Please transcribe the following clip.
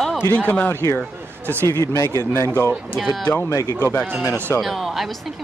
You didn't come out here to see if you'd make it and then go, if it don't make it, go back to Minnesota. No, I was thinking.